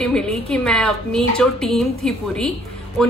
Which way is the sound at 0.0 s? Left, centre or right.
Centre.